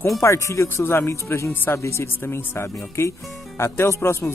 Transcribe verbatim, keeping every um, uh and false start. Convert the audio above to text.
Compartilha com seus amigos pra gente saber se eles também sabem, ok? Até os próximos.